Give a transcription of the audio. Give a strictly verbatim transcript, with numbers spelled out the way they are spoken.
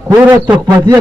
Kura tutakupatia.